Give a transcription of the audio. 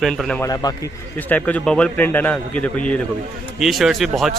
Print रहने वाला है। बाकी इस टाइप का जो बबल प्रिंट है ना, क्योंकि देखो ये देखो भी ये शर्ट्स भी बहुत।